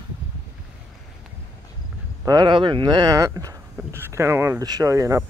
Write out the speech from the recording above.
But other than that, I just kind of wanted to show you an